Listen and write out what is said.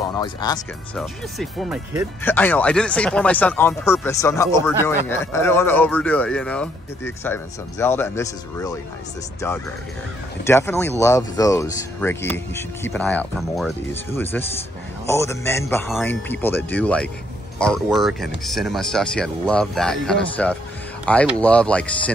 And always asking, so. Did you just say for my kid? I know, I didn't say for my son on purpose, so I'm not overdoing it. I don't want to overdo it, you know? Get the excitement. Some Zelda, and this is really nice, this Doug right here. I definitely love those, Ricky. You should keep an eye out for more of these. Who is this? Oh, the men behind people that do like artwork and cinema stuff. See, I love that kind of stuff. I love like cinema.